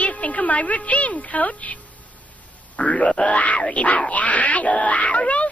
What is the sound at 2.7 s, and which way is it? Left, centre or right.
Grunt, left.